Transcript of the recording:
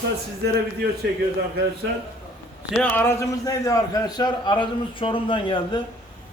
Sizlere video çekiyoruz arkadaşlar. Şimdi aracımız neydi arkadaşlar? Aracımız Çorum'dan geldi.